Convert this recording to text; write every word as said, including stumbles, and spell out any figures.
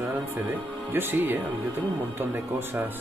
En C D. Yo sí, ¿eh? Yo tengo un montón de cosas.